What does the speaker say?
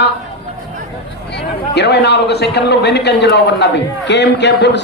24 సెకండ్లు వెనుకంజలో ఉన్నవి. KMK bulls.